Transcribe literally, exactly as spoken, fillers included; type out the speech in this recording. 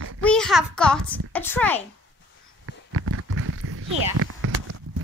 We have got a train here.